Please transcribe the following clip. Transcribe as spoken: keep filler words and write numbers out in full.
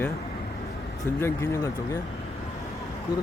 전쟁 기념관 쪽에. 그런.